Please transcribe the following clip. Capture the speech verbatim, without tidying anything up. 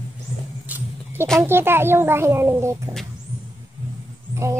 Kitang-kita yung bahay namin dito. Ayan.